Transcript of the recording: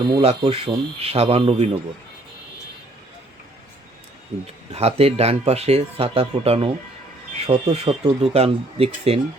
মূল আকর্ষণ সাভার নবীনগর। হাতের ডান পাশে ছাতা ফোটানো শত শত দোকান দেখছেন।